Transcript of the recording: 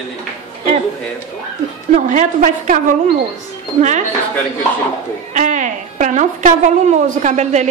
Todo reto. Não, reto vai ficar volumoso, né? Vocês querem que eu tire um pouco? É, pra não ficar volumoso o cabelo dele.